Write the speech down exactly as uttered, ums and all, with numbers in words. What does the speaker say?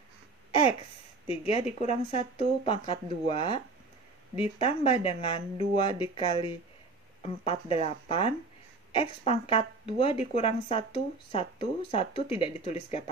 X, tiga dikurang satu pangkat dua, ditambah dengan dua dikali empat, delapan, X pangkat dua dikurang satu, satu, satu tidak ditulis gak.